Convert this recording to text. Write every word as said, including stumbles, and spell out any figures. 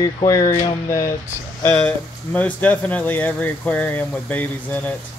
Aquarium that, uh, most definitely every aquarium with babies in it.